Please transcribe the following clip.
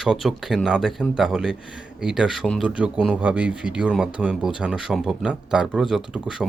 স্বচক্ষে না দেখেন তাহলে এইটার সৌন্দর্য কোনোভাবেই ভিডিওর মাধ্যমে বোঝানো সম্ভব না। তারপরেও যতটুকু সম্ভব।